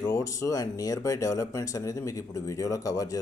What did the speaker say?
Roads and near by developments అనేది మీకు ఇప్పుడు వీడియోలో కవర్.